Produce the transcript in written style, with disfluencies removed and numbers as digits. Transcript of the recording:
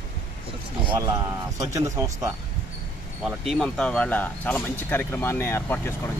వాళ్ళ స్వచ్ఛంద సంస్థ వాళ్ళ టీం అంతా వాళ్ళ చాలా మంచి కార్యక్రమాన్ని ఏర్పాటు చేసుకోవడం.